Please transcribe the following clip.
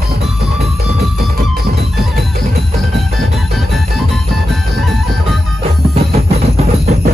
(no speech)